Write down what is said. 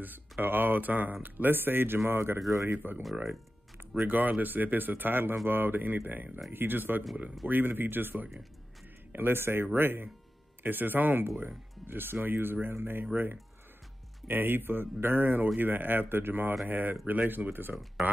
Of all time. Let's say Jamal got a girl that he fucking with, right? Regardless if it's a title involved or anything, like he just fucking with her, or even if he just fucking. And let's say Ray, it's his homeboy, just gonna use a random name, Ray. And he fucked during or even after Jamal done had relations with this hoe.